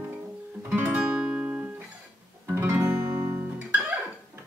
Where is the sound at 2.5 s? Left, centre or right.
Right.